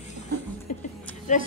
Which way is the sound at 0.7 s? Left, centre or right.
Left.